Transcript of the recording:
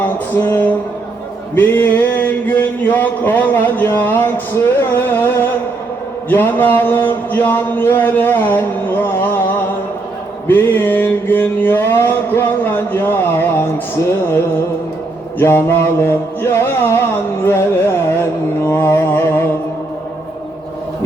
Olacaksın. Bir gün yok olacaksın. Can alıp can veren var. Bir gün yok olacaksın. Can alıp can veren var.